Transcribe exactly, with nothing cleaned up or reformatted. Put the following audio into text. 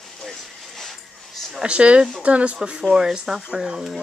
I should have done this before. It's not fun anymore.